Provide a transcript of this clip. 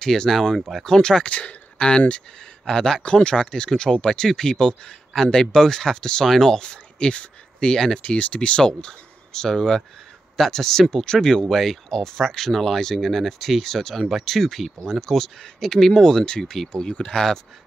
Is now owned by a contract, and that contract is controlled by two people, and they both have to sign off if the NFT is to be sold. So that's a simple, trivial way of fractionalizing an NFT, so it's owned by two people. And of course, it can be more than two people. You could have